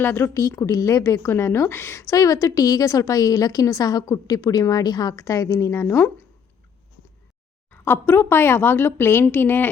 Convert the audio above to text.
ಆದರೂ ಟೀ ಕುಡಿಲೇಬೇಕು ನಾನು. ಸೊ ಇವತ್ತು ಟೀಗೆ ಸ್ವಲ್ಪ ಏಲಕ್ಕಿನೂ ಸಹ ಕುಟ್ಟಿ ಪುಡಿ ಮಾಡಿ ಹಾಕ್ತಾಯಿದ್ದೀನಿ ನಾನು. ಅಪರೂಪ, ಯಾವಾಗಲೂ ಪ್ಲೇನ್ ಟೀನೇ.